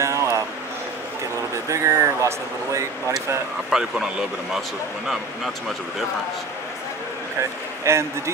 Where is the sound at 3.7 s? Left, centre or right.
Centre.